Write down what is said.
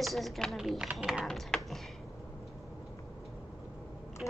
This is gonna be hand.